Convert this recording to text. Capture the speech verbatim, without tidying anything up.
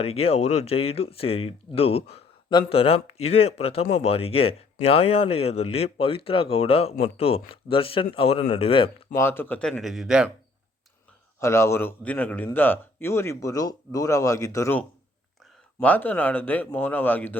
ಬಾರಿಗೆ ಅವರು ಜೈಲು ಸೇರಿದ್ದು ನಂತರ ಇದೇ ಪ್ರಥಮ ಬಾರಿಗೆ ನ್ಯಾಯಾಲಯದಲ್ಲಿ ಪವಿತ್ರ ಗೌಡ ಮತ್ತು ದರ್ಶನ್ ಅವರ ನಡುವೆ ಮಾತುಕತೆ ನಡೆದಿದೆ. ಹಲವಾರು ದಿನಗಳಿಂದ ಇವರಿಬ್ಬರು ದೂರವಾಗಿದ್ದರು. ಮಾತನಾಡದೆ ಮೌನವಾಗಿದ್ದರು.